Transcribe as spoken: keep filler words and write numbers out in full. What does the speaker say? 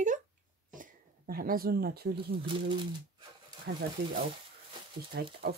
Dann hat man so einen natürlichen Glow. Man kann es natürlich auch sich direkt auf.